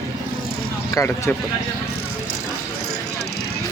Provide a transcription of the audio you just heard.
काढ चप्पल.